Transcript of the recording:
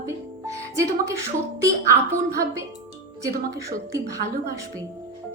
যে তোমাকে সত্যি আপন ভাববে, যে তোমাকে সত্যি ভালোবাসবে।